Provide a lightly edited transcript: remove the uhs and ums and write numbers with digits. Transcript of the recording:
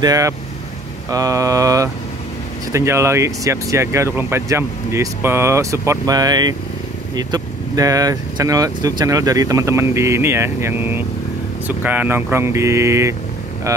Ada Sitinjau Lauik siap siaga 24 jam di support by YouTube channel dari teman-teman di ini ya, yang suka nongkrong di.